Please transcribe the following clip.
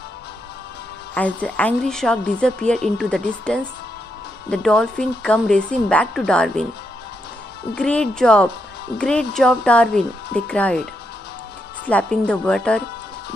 As the angry shark disappeared into the distance, the dolphin come racing back to Darwin. "Great job, great job, Darwin," they cried, slapping the water.